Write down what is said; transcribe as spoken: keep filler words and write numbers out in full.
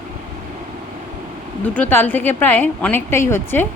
দুটো তাল থেকে প্রায় অনেকটাই হচ্ছে।